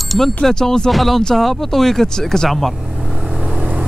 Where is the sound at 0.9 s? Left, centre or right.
Centre.